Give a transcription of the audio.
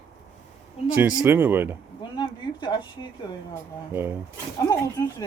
Cinsli Bundan büyük, mi böyle? Bundan büyük de aşıydı öyle galiba. He. Ama ucuz.